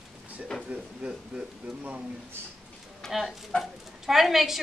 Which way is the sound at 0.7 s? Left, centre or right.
Right.